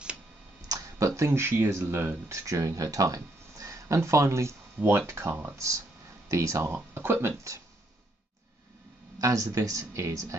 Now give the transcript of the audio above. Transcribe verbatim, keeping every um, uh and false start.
But things she has learned during her time. And finally, white cards. These are equipment. As this is